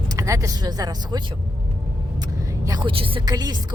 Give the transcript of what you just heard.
А знаєте, що я зараз хочу? Я хочу Соколівську.